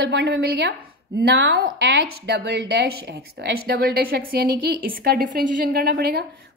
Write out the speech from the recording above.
Point हमें मिल गया। Now h double dash x, तो H double dash x यानी कि इसका डिफ्रेंशिएशन करना पड़ेगा।